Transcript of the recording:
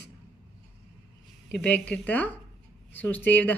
To back the so save the.